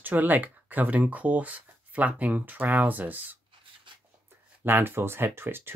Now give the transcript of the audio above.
To a leg covered in coarse, flapping trousers. Landfill's head twitched.